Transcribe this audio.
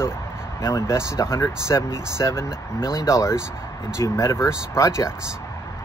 Now invested $177 million into metaverse projects.